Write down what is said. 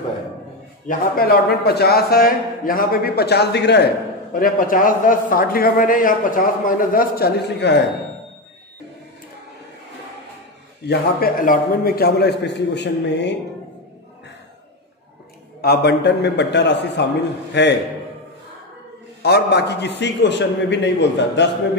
है। यहाँ पे अलॉटमेंट 50 है, यहाँ पे भी 50 दिख रहा है, और यहाँ 50 10 60 लिखा मैंने, यहाँ 50 माइनस 10 40 लिखा है। यहाँ पे अलॉटमेंट में क्या बोला स्पेशली क्वेश्चन में, आवंटन में बट्टा राशि शामिल है, और बाकी किसी क्वेश्चन में भी नहीं बोलता, 10 में भी।